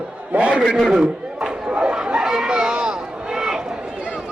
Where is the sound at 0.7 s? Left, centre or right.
Centre.